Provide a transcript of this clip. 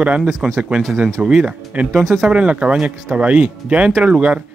Grandes consecuencias en su vida. Entonces abren la cabaña que estaba ahí. Ya entra al lugar.